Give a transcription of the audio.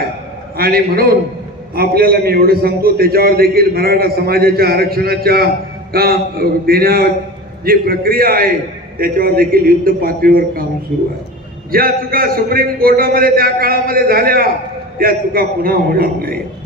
आणि म्हणून आपल्याला मी एवढं सांगतो, त्याच्यावर देखील मराठा समाजाच्या आरक्षणाच्या काम देण्या जी प्रक्रिया आहे त्याच्यावर देखील युद्ध पातळीवर काम सुरू आहे. ज्या चुका सुप्रीम कोर्टामध्ये त्या काळामध्ये झाल्या त्या चुका पुन्हा होणार नाही.